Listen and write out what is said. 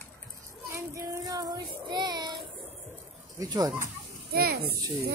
And do you know who's this? Which one? This. Let's see.